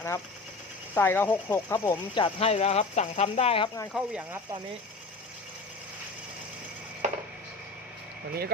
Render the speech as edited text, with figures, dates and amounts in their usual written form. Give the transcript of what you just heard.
นะครับ ใส่กับ66ครับผมจัดให้แล้วครับ สั่งทำได้ครับงานเข้าเหวี่ยงครับตอนนี้ วันนี้